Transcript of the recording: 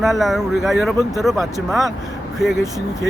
날라는 우리가 여러 번 들어봤지만 그에게 주신.